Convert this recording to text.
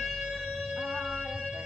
あー、やっぱり。